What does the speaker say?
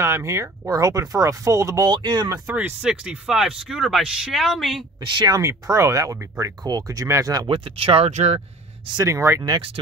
Time here. We're hoping for a foldable M365 scooter by Xiaomi. The Xiaomi Pro, that would be pretty cool. Could you imagine that with the charger sitting right next to